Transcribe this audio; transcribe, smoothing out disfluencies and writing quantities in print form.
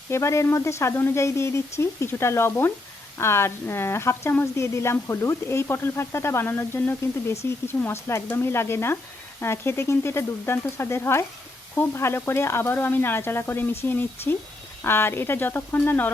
এবার এর মধ্যে স্বাদ অনুযায়ী দিয়ে দিচ্ছি কিছুটা লবণ আর হাফ চামচ দিয়ে দিলাম হলুদ। এই পটল ভর্তাটা বানানোর জন্য কিন্তু বেশি কিছু মশলা একদমই লাগে না, খেতে কিন্তু এটা দুর্দান্ত স্বাদের হয়। খুব ভালো করে আবারও আমি নাড়াচাড়া করে মিশিয়ে নিচ্ছি। আর এটা যতক্ষণ না নরম